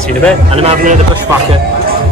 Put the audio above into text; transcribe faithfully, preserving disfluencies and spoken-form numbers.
See you in a bit. And I'm having another Bushwhacker.